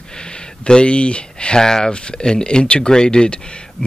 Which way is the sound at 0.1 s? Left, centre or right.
Left.